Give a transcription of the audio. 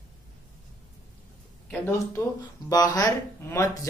क्या दोस्तों, बाहर मत।